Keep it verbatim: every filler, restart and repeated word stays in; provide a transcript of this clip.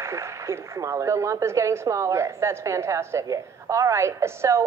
It's getting smaller. The lump is getting smaller. Yes. That's fantastic. Yes. All right. So.